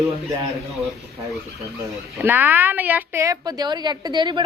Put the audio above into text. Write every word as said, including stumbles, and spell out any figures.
ಒಂದ್ ಎರಡು ದಿನ ವರ್ಷ ಕಾಯ್ಬೇಕು ಚಂದ. ನಾನು ಎಷ್ಟು ಏಪ್ಪ ದೇವ್ರಿಗೆ, ಎಷ್ಟು ದೇವ್ರಿಗೆ.